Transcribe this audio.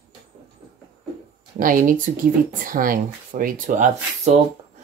Now you need to give it time for it to absorb.